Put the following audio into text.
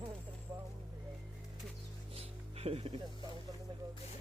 Trabaho mo kaya. Isang taon ka na nagagawa.